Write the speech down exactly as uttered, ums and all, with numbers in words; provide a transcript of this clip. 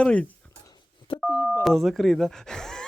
Та ти їбало закрий, да?